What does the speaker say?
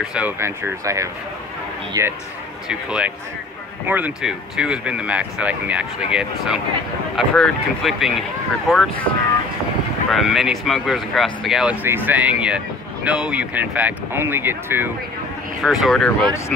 Or so ventures I have yet to collect more than two. Two has been the max that I can actually get. So I've heard conflicting reports from many smugglers across the galaxy saying yet no, you can in fact only get two. First Order will